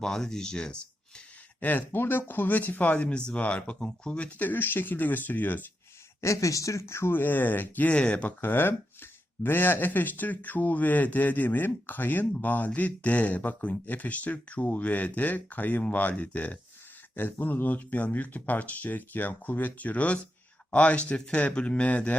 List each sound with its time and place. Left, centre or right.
0.0 s speech: centre
1.6 s speech: left
6.2 s speech: left
7.1 s speech: left; by 8.3 s centre
8.4 s speech: left